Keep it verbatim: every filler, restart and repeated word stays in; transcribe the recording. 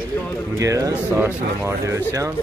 Ընկերս Արսենը Մարտիրոսյան։